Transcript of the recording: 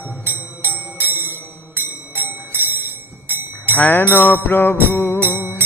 হেন প্রভু।